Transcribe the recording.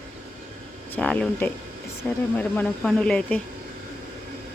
చాలా ఉంటాయి. సరే మరి మన పనులు అయితే.